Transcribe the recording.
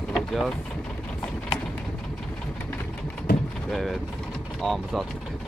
Kuracağız. Ve evet, ağımızı attık.